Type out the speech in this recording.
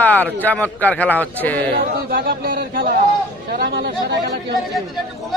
চমৎকার খেলা হচ্ছে। দুই বাঘা প্লেয়ারের খেলা, সেরা মালের সেরা খেলাটি হচ্ছে।